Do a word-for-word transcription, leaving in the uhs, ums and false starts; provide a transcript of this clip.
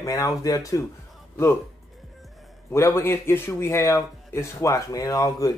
Man. I was there too. Look, whatever issue we have, it's squashed, man. It's all good.